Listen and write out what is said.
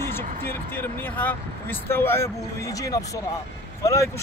كثير كثير منيحة ويستوعب ويجينا بسرعة. ف like.